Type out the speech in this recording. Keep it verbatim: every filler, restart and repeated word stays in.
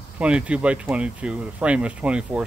twenty-two by twenty-two. The frame is twenty-four.